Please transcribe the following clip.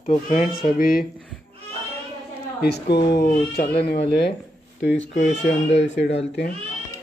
तो फ्रेंड्स अभी इसको चलाने वाले हैं, तो इसको ऐसे अंदर ऐसे डालते हैं।